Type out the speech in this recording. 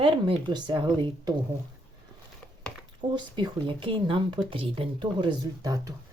Тепер ми досягли того успіху, який нам потрібен, того результату.